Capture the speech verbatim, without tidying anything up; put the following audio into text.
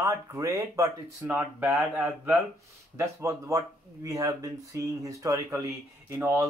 Not great, but it's not bad as well. That's what, what we have been seeing historically in all.